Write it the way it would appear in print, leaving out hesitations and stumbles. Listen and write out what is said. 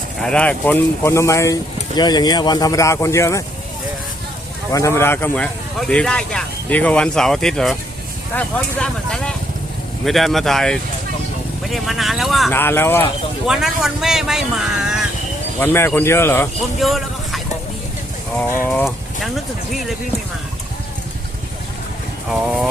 ขายได้คนทำไมเยอะอย่างเงี้ยวันธรรมดาคนเยอะไหมวันธรรมดาก็เหมือน พออยู่ ดี ได้จ้ะ ดีกว่าวันเสาร์อาทิตย์เหรอ ได้พออยู่ได้เหมือนกันแหละ ไม่ได้มาถ่าย ไม่ได้มานานแล้วว่า นานแล้วอะ วันนั้นวันแม่ไม่มา วันแม่คนเยอะเหรอ คนเยอะแล้วก็ขายของดี อ๋อ ยังนึกถึงพี่เลยพี่ไม่มา อ๋อ